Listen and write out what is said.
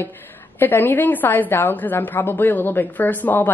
If anything, size down, because I'm probably a little big for a small, but